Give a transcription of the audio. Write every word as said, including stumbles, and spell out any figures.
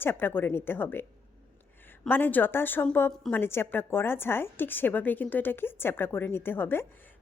চ্যাপটা করে নিতে হবে। মানে যথাসম্ভব মানে চ্যাপটা করা যায় ঠিক সেভাবেই কিন্তু এটাকে চ্যাপটা করে নিতে হবে।